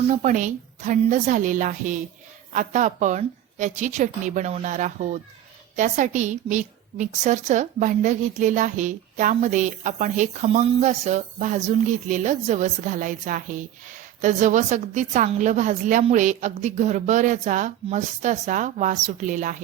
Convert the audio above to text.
पूर्णपणे थंड झालेला आहे. आता आपण याची चटणी बनवणार आहोत. त्यासाठी मी मिक्सरचं भांडं घेतलेलं आहे. त्यामध्ये आपण हे खमंग असं भाजून घेतलेलं जवस घालायचं आहे. तर जवस अगदी चांगलं भाजल्यामुळे अगदी घरभर याचा मस्त असा वास सुटलेला आहे.